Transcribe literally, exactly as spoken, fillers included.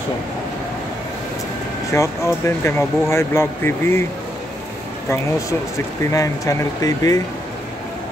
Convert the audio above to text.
So, shout out din kay Mabuhay Vlog T V, Kanguso sixty-nine Channel T V.